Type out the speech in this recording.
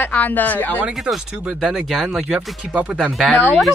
On the See, I want to get those too, but then again, like you have to keep up with them batteries. No, I don't